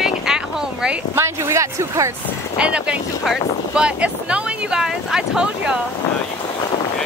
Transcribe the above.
At home, right? Mind you, we got two carts. Ended up getting two carts. But it's snowing, you guys. I told y'all.